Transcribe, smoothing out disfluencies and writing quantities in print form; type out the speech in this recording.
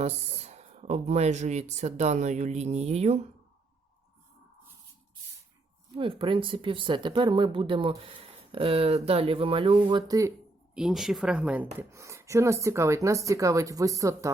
Нас обмежується даною лінією. Ну і, в принципі, все. Тепер ми будемо далі вимальовувати інші фрагменти. Що нас цікавить? Нас цікавить висота.